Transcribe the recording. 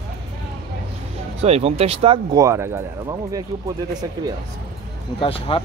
Isso aí, vamos testar agora, galera. Vamos ver aqui o poder dessa criança. Encaixe rápido.